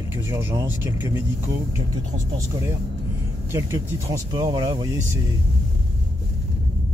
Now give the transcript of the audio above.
Quelques urgences, quelques médicaux, quelques transports scolaires, quelques petits transports, voilà, vous voyez, c'est.